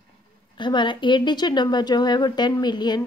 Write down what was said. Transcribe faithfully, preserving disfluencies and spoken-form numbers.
हमारा eight digit number जो है वो टेन मिलियन।